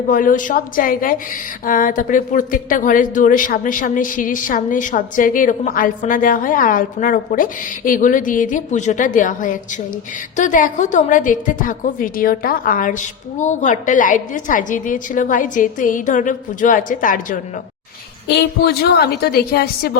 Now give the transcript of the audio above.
বলো সব জায়গায়, তারপরে প্রত্যেকটা ঘরের দৌড়ের সামনে সামনে সিঁড়ির সামনে সব জায়গায় এরকম আলপনা দেওয়া হয়। আর আলপনার ওপরে এগুলো দিয়ে দিয়ে পুজোটা দেওয়া হয় অ্যাকচুয়ালি। তো দেখো তোমরা দেখতে থাকো ভিডিওটা। আর পুরো ঘরটা লাইট দিয়ে সাজিয়ে দিয়েছিল ভাই, যেহেতু এই ধরনের পুজো আছে তার জন্য। এই পুজো আমি তো দেখে আসছি।